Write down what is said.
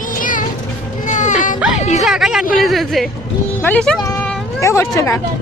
ঈশা একাই গান করে এসেছে। বল ঈশা, কেউ করছে না।